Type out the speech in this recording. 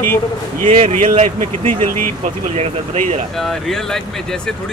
ये real life में कितनी जल्दी पॉसिबल हो जाएगा सर, बताइए जरा। रियल लाइफ में जैसे थोड़ी।